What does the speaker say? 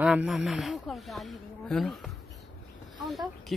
आमामामा, हेर्नु। के।